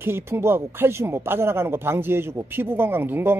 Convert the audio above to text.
K 풍부하고 칼슘 뭐 빠져나가는 거 방지해주고 피부 건강, 눈 건강.